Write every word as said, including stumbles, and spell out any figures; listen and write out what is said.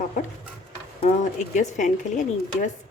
पापड एक दिवस फॅनखाली आणि एक दिवस.